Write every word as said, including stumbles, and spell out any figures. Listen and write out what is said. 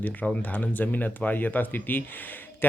राहून धारण जमीन अथवा यथास्थिती. त्या.